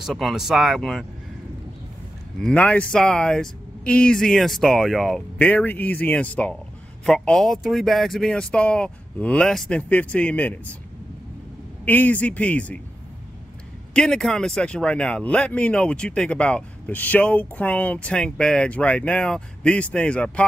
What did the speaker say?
Up on the side one. Nice size, easy install, y'all. Very easy install. For all three bags to be installed, less than 15 minutes. Easy peasy. Get in the comment section right now. Let me know what you think about the Show Chrome tank bags right now. These things are popular.